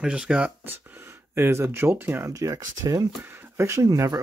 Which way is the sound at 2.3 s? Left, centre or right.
Right.